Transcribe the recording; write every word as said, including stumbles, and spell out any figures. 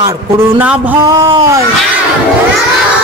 আর করো না ভয়।